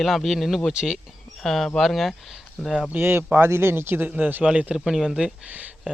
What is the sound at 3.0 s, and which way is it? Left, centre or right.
Speech, right.